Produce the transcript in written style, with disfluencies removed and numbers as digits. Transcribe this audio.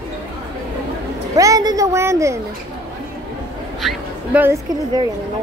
Brandon the Wandon. Bro, this kid is very annoying.